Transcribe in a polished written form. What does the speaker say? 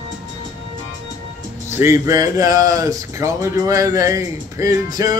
See better coming to LA, pretty.